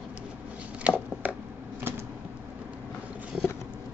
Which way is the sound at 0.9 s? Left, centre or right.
Centre.